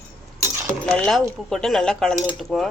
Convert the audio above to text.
நல்லா உப்பு போட்டு நல்லா கலந்து விட்டுக்குவோம்.